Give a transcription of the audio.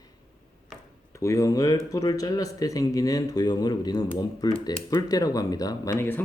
도형을 뿔을 잘랐을 때 생기는 도형을 우리는 원뿔대, 뿔대라고 합니다. 만약에